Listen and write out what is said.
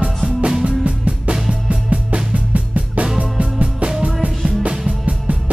To read your information.